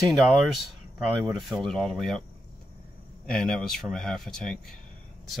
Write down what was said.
$15 probably would have filled it all the way up, and that was from a half a tank.